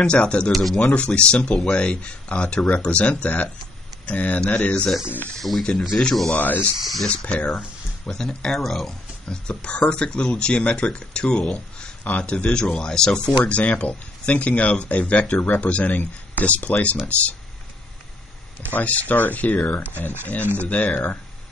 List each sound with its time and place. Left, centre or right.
0.0 s speech: left
5.9 s speech: centre
6.3 s speech: left
6.8 s speech: centre
7.2 s speech: left
8.1 s speech: centre
9.3 s speech: left
13.5 s speech: left
18.7 s speech: left